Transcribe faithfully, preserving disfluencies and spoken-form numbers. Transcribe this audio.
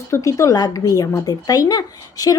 প্রস্তুতি তো লাগবেই আমাদের, তাই না? সে।